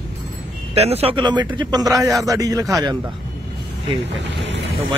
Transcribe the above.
300 kilometre च 15,000 का diesel खा जाता। ठीक है। तो।